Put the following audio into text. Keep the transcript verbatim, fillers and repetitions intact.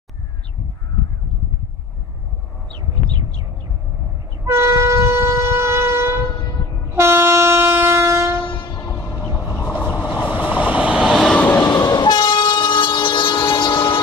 (no speech)